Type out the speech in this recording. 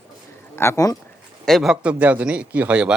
এখন এই ভক্তক দেওয়া দিনি কি হয় এবার।